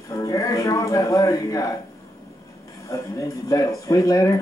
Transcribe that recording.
Jerry, show him that letter you got. That sweet letter?